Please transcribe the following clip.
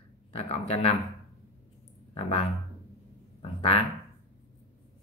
Ta cộng cho 5 là bằng 8.